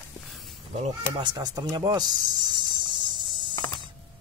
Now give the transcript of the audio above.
Golok tebas customnya bos.